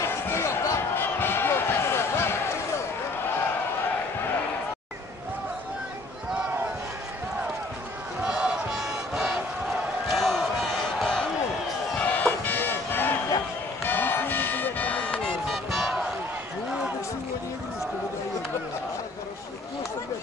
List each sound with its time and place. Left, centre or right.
0.0 s basketball bounce: left
8.2 s crowd: centre
10.1 s a sound: centre
12.0 s music: centre
13.8 s run: left
15.4 s music: centre